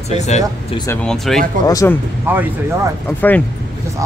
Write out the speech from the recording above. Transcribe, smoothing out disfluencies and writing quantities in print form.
2713. Awesome. How are you, sir? You alright? I'm fine.